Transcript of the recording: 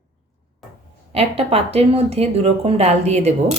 একটা পাত্রের মধ্যে দুরকম ডাল দিয়ে দেব।